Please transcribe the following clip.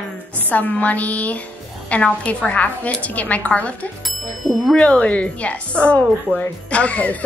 some money and I'll pay for half of it to get my car lifted. Really? Yes. Oh boy. Okay.